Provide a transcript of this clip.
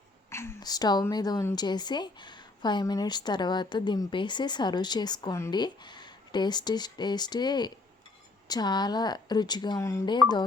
Stove మీద ఉంచేసి 5 minutes తర్వాత దింపేసి సర్వ్ చేసుకోండి. టేస్టీ టేస్టీ చాలా రుచిగా ఉండే.